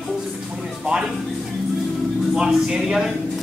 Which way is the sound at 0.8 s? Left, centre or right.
Centre.